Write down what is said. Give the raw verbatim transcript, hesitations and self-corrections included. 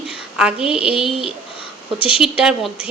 আগে এই হচ্ছে শিটটার মধ্যে।